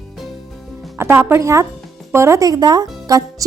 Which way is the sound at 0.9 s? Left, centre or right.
Right.